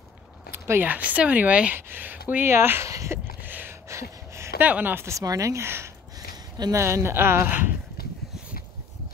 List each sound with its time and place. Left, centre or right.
0.5 s speech: right
2.9 s speech: right
3.4 s a sound: right
4.6 s speech: right
4.9 s a woman's voice: right
5.2 s speech: right
6.7 s a woman's voice: right
7.4 s speech: right